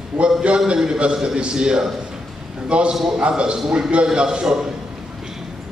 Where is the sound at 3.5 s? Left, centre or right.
Centre.